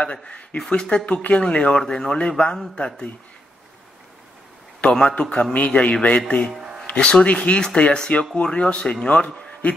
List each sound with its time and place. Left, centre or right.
0.0 s speech: left
4.8 s speech: centre
6.5 s a sound: centre
6.9 s a man's voice: centre